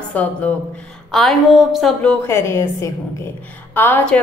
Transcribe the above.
सब लोग? I hope सब लोग खैरियत से होंगे। आज।